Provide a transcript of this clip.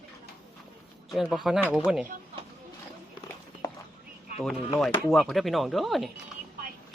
เชิญปลาคอหน้าบ่บ่นี่ ตัวนี้ลอยกลัวผมเด้อพี่น้องเด้อนี่